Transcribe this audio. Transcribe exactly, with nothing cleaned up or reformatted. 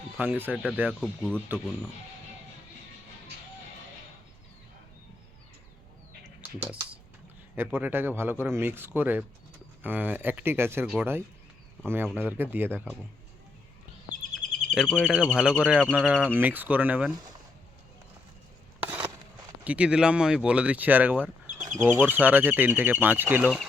ফাঙ্গিসাইডটা দেওয়া খুব গুরুত্বপূর্ণ। ব্যাস, এরপর এটাকে ভালো করে মিক্স করে একটি গাছের গোড়ায় আমি আপনাদেরকে দিয়ে দেখাবো। এরপর এটাকে ভালো করে আপনারা মিক্স করে নেবেন। কী কী দিলাম আমি বলে দিচ্ছি আরেকবার। গোবর সার আছে তিন থেকে পাঁচ কিলো।